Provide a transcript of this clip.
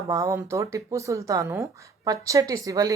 భావంతో టిప్పు సుల్తాను పచ్చటి.